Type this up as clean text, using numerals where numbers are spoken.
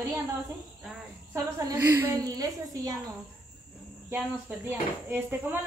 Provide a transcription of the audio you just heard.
Andaba así. Solo salíamos después de la iglesia, así ya nos perdíamos. ¿Cómo?